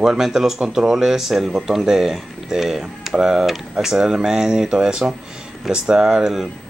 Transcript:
Igualmente los controles, el botón de para acceder al menú y todo eso, el start, el